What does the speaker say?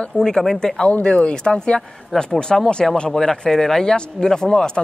Únicamente a un dedo de distancia, las pulsamos y vamos a poder acceder a ellas de una forma bastante